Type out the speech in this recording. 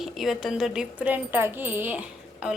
ಇವತ್ತೊಂದು ಡಿಫ್ರೆಂಟಾಗಿ.